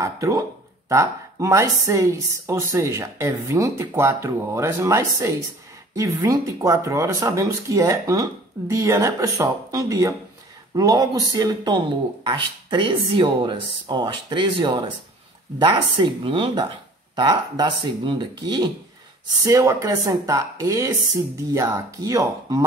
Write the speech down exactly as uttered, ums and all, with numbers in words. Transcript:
Tá? Mais seis, ou seja, é vinte e quatro horas mais seis. E vinte e quatro horas sabemos que é um dia, né, pessoal? Um dia. Logo, se ele tomou às treze horas, ó, às treze horas da segunda, tá? Da segunda aqui, se eu acrescentar esse dia aqui, ó,